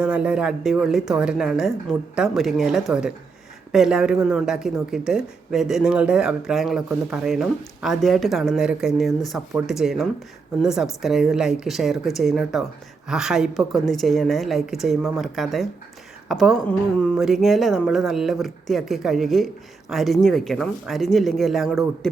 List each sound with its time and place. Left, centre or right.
0.0 s speech: centre